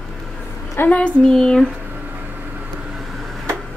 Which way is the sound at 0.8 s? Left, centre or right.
Left.